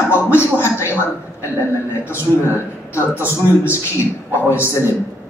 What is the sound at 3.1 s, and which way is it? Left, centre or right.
Speech, right.